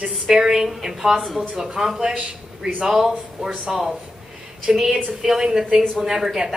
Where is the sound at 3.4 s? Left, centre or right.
Right.